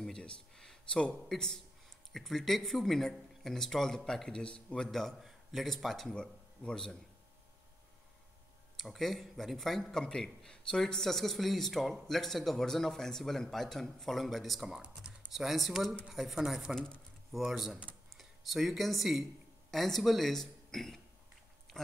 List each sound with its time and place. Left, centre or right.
0.0 s speech: centre
4.7 s speech: centre
6.0 s speech: centre
8.7 s a man's voice: centre
16.7 s a sound: centre
17.5 s a man's voice: centre
21.7 s a sound: centre